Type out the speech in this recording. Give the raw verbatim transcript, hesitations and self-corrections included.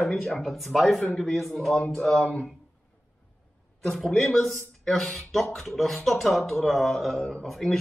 Ein wenig am Verzweifeln gewesen und ähm, das Problem ist, er stockt oder stottert oder äh, auf Englisch.